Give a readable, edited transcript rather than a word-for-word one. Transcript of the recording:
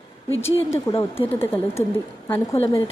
విద్య యందు కూడా ఉత్తీర్ణత కలుగుతుంది. అనుకూలమైన.